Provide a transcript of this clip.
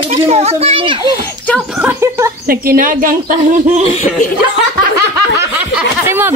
Nagkinagang tayo. Say mo.